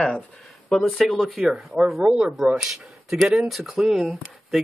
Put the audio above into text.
But let's take a look here. Our roller brush, to get in to clean, they